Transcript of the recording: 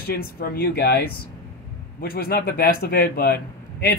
From you guys, which was not the best of it, but it's